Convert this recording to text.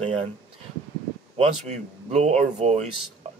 Na yan. Once we blow our voice,